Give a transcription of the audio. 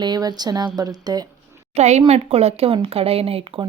Flavour ಚೆನ್ನಾಗಿ ಬರುತ್ತೆ. Fry ಮಾಡ್ಕೊಳ್ಳೋಕ್ಕೆ ಒಂದು ಕಡಾಯಿನ ಇಟ್ಕೊಂಡು.